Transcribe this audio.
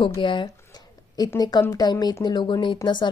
हो गया है। इतने कम टाइम में इतने लोगों ने इतना सारा।